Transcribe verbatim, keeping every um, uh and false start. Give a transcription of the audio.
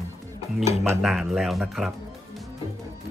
มีมานานแล้วนะครับ